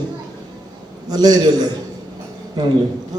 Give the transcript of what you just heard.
നല്ല കാര്യമല്ലേ? ആണല്ലേ?